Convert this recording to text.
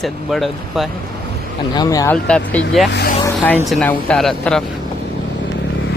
બળદ પાસે અને અમે હાલતા થઈ ગયા સાંજના ઉતારા તરફ.